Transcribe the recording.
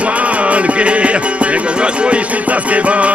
Banke, nego u Hrvatskoj i Švicarske banke.